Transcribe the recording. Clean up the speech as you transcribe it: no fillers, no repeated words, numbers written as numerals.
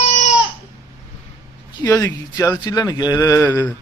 কি হয়েছে? কি চিল্লা নাকি?